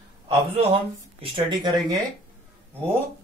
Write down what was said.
अब जो हम स्टडी करेंगे वो